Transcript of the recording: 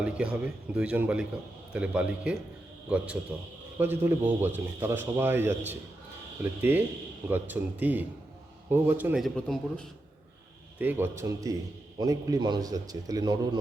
বালিকে হবে, দুইজন বালিকা, তাহলে বালিকে গচ্ছত। এবার যদি বলি বহু বচনে, তারা সবাই যাচ্ছে, তাহলে তে গচ্ছন্তি, বহু বচন, এই যে প্রথম পুরুষ, তে গচ্ছন্তি। অনেকগুলি মানুষ যাচ্ছে, তাহলে নর।